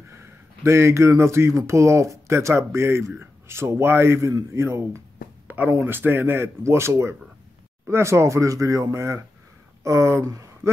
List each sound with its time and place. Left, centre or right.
0.1 s speech: right
5.5 s speech: right